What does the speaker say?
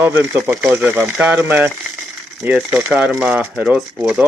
To pokażę Wam karmę. Jest to karma rozpłodowa.